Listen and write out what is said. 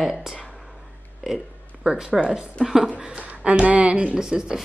It works for us. And then this is the